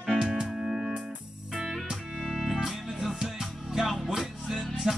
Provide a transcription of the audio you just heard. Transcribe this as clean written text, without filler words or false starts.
Beginning to think I'm wasting time.